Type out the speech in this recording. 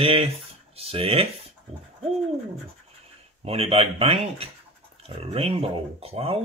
Safe, safe. Ooh. Moneybag Bank, a rainbow cloud.